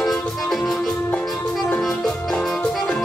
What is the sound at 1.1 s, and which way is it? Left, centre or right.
Music, centre.